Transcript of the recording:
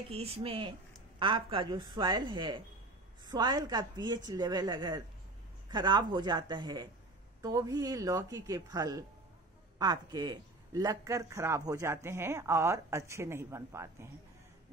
कि इसमें आपका जो सॉइल है, सॉइल का पीएच लेवल अगर खराब हो जाता है तो भी लौकी के फल आपके लगकर खराब हो जाते हैं और अच्छे नहीं बन पाते हैं।